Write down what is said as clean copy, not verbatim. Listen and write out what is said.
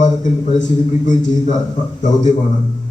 നിലവാരത്തിൽ പരിശീലിപ്പിക്കുകയും ചെയ്യുന്ന ദൗത്യമാണ്.